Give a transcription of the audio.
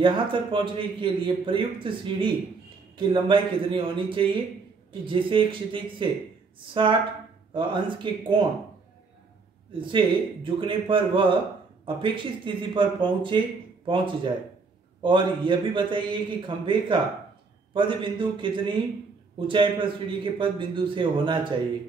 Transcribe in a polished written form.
यहाँ तक पहुँचने के लिए प्रयुक्त सीढ़ी की लंबाई कितनी होनी चाहिए कि जिसे क्षितिज से 60 अंश के कोण से झुकने पर वह अपेक्षित स्थिति पर पहुंच जाए। और यह भी बताइए कि खंभे का पद बिंदु कितनी ऊंचाई पर सीढ़ी के पद बिंदु से होना चाहिए।